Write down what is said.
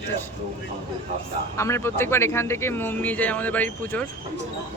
আমরা প্রত্যেকবার এখান থেকে মোম নিয়ে যাই আমাদের বাড়ির পুজোর।